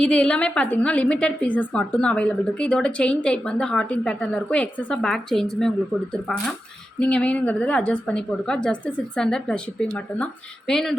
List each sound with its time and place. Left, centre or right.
0.0 s a woman's voice: centre
7.0 s a woman's voice: centre
10.7 s a woman's voice: centre